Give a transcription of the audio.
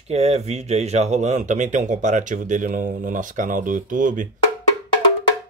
Que é vídeo aí já rolando. Também tem um comparativo dele no nosso canal do YouTube.